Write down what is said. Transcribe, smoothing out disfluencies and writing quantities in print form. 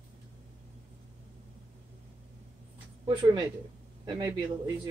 Which we may do. That may be a little easier.